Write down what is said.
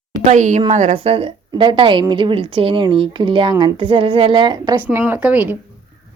ഇപ്പം ഈ മദ്രസയുടെ ടൈമിൽ വിളിച്ചു കഴിഞ്ഞാൽ എണീക്കില്ല, അങ്ങനത്തെ ചില ചില പ്രശ്നങ്ങളൊക്കെ വരും.